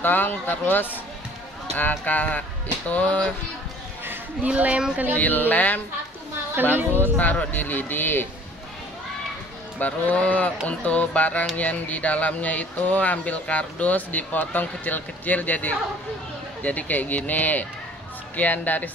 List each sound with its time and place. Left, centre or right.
0.0 s speech: left
2.9 s a sound: left
4.5 s a woman's voice: right
5.1 s speech: left
6.5 s a woman's voice: right
7.0 s speech: left
9.8 s a sound: left
11.5 s speech: left